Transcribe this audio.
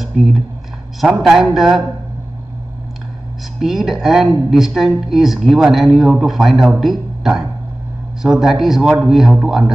Speed. Sometime the speed and distance is given and you have to find out the time. So that is what we have to understand.